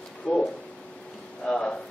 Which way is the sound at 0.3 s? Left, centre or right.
Centre.